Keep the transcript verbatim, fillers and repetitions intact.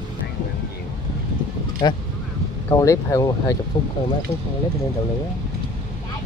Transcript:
Hả? Con clip hai hai chục phút, hai mấy phút con clip lên đầu lửa.